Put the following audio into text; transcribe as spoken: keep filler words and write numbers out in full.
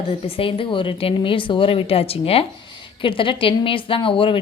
அது பிசைந்து ஒரு டென் மினிட்ஸ் ஊற விட்டாச்சுங்க. கிட்டத்தட்ட டென் மினிட்ஸ் தாங்க ஊற.